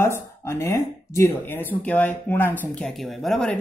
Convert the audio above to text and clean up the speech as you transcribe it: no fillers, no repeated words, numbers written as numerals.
અને 0, એને શું કહેવાય? પૂર્ણાંક સંખ્યા કહેવાય, બરાબર?